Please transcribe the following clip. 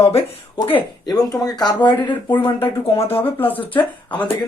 হবে, ওকে। এবং তোমাকে কার্বোহাইড্রেটের পরিমাণটা একটু কমাতে হবে, প্লাস হচ্ছে আমাদের।